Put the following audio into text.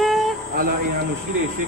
Ala e anu shire.